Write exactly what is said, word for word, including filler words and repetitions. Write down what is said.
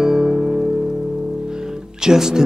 Just